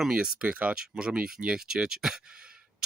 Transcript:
Możemy je spychać, możemy ich nie chcieć.